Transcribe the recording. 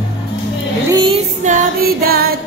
Feliz Navidad.